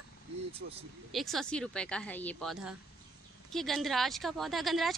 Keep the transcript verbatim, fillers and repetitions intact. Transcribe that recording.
ये एक सौ अस्सी। एक सौ अस्सी रुपये का है ये पौधा। ये गंधराज का पौधा, गंधराज।